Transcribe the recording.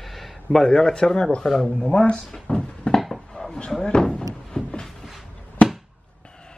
Vale, voy a agacharme a coger alguno más. Vamos a ver.